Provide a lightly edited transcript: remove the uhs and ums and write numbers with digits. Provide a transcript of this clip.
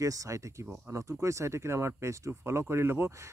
চাই থাকিব। আৰু নতুনকৈ চাই থাকিলে আমাৰ পেজটো ফ'ল' কৰি ল'ব।